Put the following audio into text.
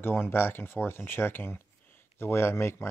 Going back and forth and checking the way I make my